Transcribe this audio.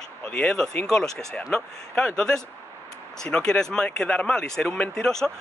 O 10 o 5, los que sean, ¿no? Claro, entonces, si no quieres quedar mal y ser un mentiroso,